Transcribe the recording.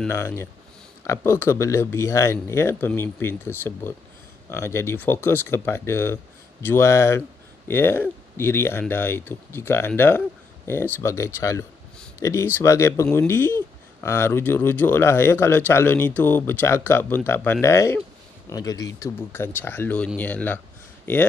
Sebenarnya. Apa kelebihan ya pemimpin tersebut? Jadi fokus kepada jual ya diri anda itu jika anda ya sebagai calon. Jadi sebagai pengundi, rujuk-rujuklah ya, kalau calon itu bercakap pun tak pandai, jadi itu bukan calonnya lah ya.